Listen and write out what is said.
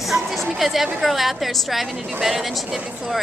Competition because every girl out there is striving to do better than she did before.